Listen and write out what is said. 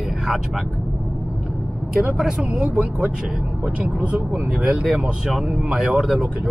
hatchback, que me parece un muy buen coche, un coche incluso con nivel de emoción mayor de lo que yo